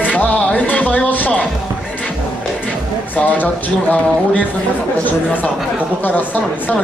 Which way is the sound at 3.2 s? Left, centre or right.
Left.